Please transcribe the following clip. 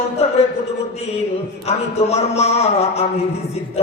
সন্তান রে কুতুবউদ্দিন, আমি তোমার মা, আমি রিজিক।